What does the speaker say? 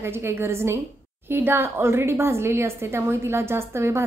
टाकायची काही गरज नाही. ही डाळ ऑलरेडी भाजलेली असते, त्यामुळे तिला जास्त वेळ.